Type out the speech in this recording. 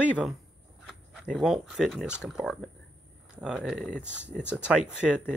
Leave them, they won't fit in this compartment. It's a tight fit.